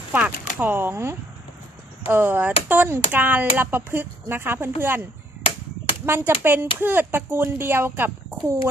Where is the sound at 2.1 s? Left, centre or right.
Right.